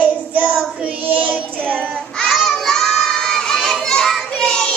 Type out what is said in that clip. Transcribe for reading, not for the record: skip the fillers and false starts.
Is the creator. Allah is the creator.